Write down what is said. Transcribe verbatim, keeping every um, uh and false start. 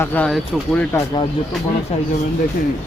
টাকা, একশো কুড়ি টাকা, যত বড় সাইজ হবেন দেখে নিন।